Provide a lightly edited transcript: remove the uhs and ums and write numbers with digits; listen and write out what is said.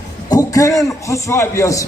국회는 허수아비였습니다.